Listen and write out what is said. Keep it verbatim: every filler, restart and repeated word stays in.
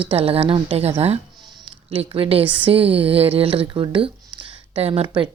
తెల్లగానే ఉంటాయి కదా. లిక్విడ్ వేసి, aerial liquid, timer పెట్టి.